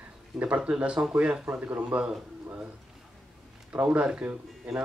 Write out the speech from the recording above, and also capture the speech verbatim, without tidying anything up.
இந்த படத்தில் எல்லா சாங் கொரியோகிராஃப் பண்ணதுக்கு ரொம்ப ப்ரௌடாக இருக்குது. ஏன்னா.